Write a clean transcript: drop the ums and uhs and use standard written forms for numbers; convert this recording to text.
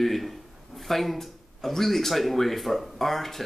Find a really exciting way for artists.